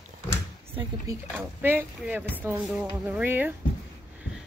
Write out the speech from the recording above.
Let's take a peek out back. You have a storm door on the rear.